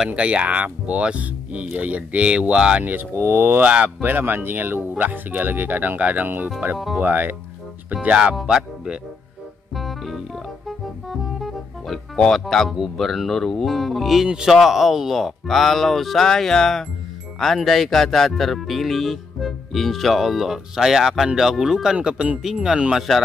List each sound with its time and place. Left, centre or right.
0.1 s speech: right
2.8 s speech: right
7.9 s speech: right
9.8 s music: centre
12.9 s speech: centre
22.0 s speech: right
22.4 s speech: centre